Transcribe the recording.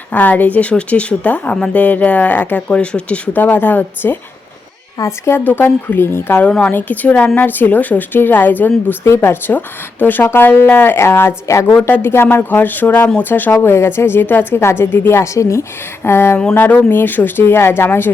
আর এই যে ষষ্ঠীর সুতা, আমাদের এক এক করে ষষ্ঠীর সুতা বাঁধা হচ্ছে। আজকে আর দোকান খুলিনি, কারণ অনেক কিছু রান্নার ছিল, ষষ্ঠীর আয়োজন বুঝতেই পারছো। তো সকাল আজ 11টার দিকে আমার ঘর সরা মোছা সব হয়ে গেছে। যেহেতু আজকে কাজের দিদি আসেনি, ওনারও মেয়ের ষষ্ঠী, জামাই।